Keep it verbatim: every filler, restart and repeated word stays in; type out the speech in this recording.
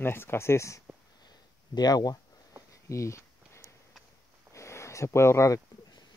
Una escasez de agua y se puede ahorrar.